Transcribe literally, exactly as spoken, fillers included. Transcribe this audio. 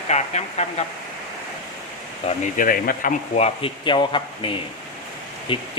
ากาศน้ำค่ำครับ ตอนนี้จะได้มาทำขัวพริกเจียวครับนี่ พริก